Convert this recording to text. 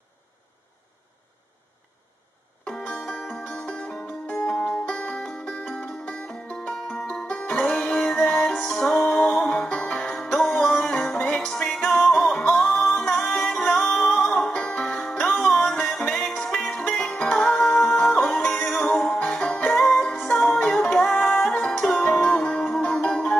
Play that song, the one that makes me go all night long, the one that makes me think of you. That's all you gotta do.